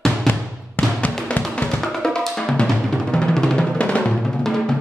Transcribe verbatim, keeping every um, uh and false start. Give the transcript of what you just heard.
(no speech)